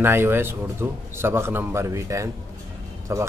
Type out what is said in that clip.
NIOS Urdu सबक number भी 10 सबक।